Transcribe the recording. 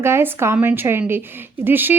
Guys comment చేయండి. రిషి.